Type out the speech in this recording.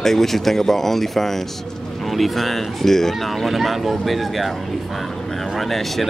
Hey, what you think about OnlyFans? OnlyFans? Yeah. Oh, nah, one of my little bitches got OnlyFans, man. Run that shit